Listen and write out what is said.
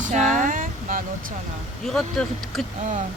샬 15,000원. 이것도 어.